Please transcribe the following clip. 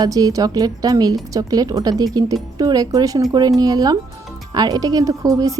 যে চকলেটটা, milk chocolate, ওটা দিয়ে কিন্তু একটু ডেকোরেশন করে নিয়ে এলাম। আর এটা কিন্তু খুবই